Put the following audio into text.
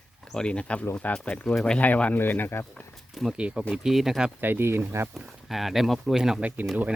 ก็ดีนะครับหลวงตาแขวนกล้วยไว้หลายวันเลยนะครับ เมื่อกี้ก็มีพี่นะครับ ใจดีนะครับได้มอบกล้วยให้น้องได้กินด้วย